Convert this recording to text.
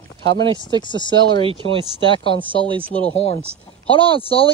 How many sticks of celery can we stack on Sully's little horns? Hold on, Sully.